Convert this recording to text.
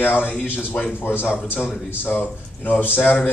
Out and he's just waiting for his opportunity. So, if Saturday.